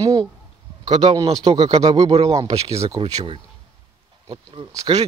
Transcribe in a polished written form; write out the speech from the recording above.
Когда у нас только когда выборы, лампочки закручивают. Вот скажите.